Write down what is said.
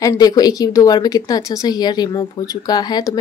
And देखो एक ही दो बार में कितना अच्छा सा हेयर रिमूव हो चुका है। तो मैं